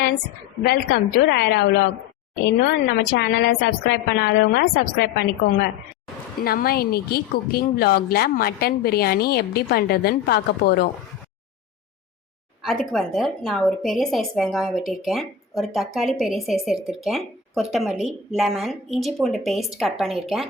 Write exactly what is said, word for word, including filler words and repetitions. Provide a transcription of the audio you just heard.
Friends, welcome to Raira vlog. இன்னும் நம்ம சேனலை சப்ஸ்கிரைப் பண்ணாதவங்க சப்ஸ்கிரைப் பண்ணிக்கோங்க. நம்ம இன்னைக்கு குக்கிங் vlogல மட்டன் பிரியாணி எப்படி பண்ணுறதுன்னு பார்க்க போகிறோம். அதுக்கு வந்து நான் ஒரு பெரிய சைஸ் வெங்காயம் வெட்டியிருக்கேன். ஒரு தக்காளி பெரிய சைஸ் எடுத்திருக்கேன். கொத்தமல்லி, லெமன், இஞ்சி பூண்டு பேஸ்ட் கட் பண்ணியிருக்கேன்.